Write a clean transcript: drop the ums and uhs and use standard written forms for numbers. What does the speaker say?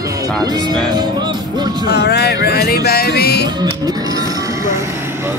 Time to spin. All right, ready, baby?